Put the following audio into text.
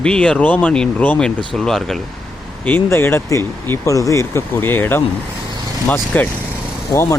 Be a Roman in Rome என்று சொல்வார்கள். இந்த இடத்தில் இப்பொழுது இருக்கக்கூடிய இடம் மஸ்கட் ஓமன்.